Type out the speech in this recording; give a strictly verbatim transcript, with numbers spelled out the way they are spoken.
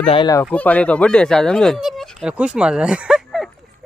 બધા આયલા કુપાલી તો બર્થડે છે આજ, સમજો ને? એટલે ખુશમાં છે.